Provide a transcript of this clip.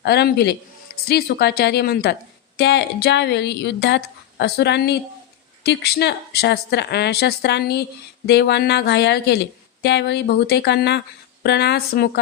आरंभिले. श्री शुकाचार्य म्हणतात, ज्यावेळी युद्धात असुरांनी तीक्ष्ण शस्त्रांनी देवांना घायाळ केले, त्यावेळी बहुतेकांना प्रणास.